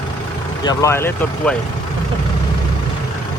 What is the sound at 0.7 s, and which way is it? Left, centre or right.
Speech, centre.